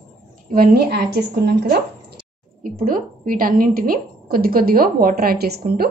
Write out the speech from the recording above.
ఇవన్నీ యాడ్ చేసుకున్నాం కదా. ఇప్పుడు వీటన్నింటిని కొద్ది కొద్దిగా వాటర్ యాడ్ చేసుకుంటూ.